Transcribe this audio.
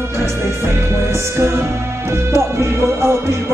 'Cause they think we're scum, but we will all be.